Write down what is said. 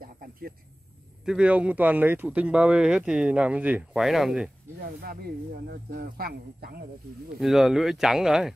Chả cần thiết. Thế vì ông toàn lấy thụ tinh 3B hết thì làm cái gì? Khoái làm gì? Bây giờ 3B nó phẳng trắng rồi thì bây giờ lưỡi trắng đấy.